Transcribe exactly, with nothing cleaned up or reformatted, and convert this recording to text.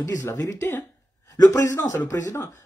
Dise la vérité. Hein. Le président, c'est le président.